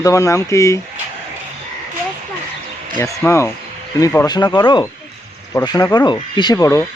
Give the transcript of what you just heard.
তোমার নাম কি? ইয়াসমাও। তুমি পড়াশোনা করো? পড়াশোনা করো? কিসে পড়ো?